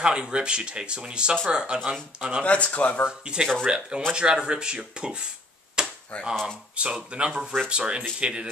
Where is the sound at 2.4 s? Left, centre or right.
Left.